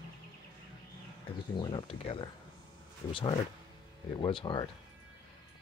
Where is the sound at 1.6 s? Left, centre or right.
Centre.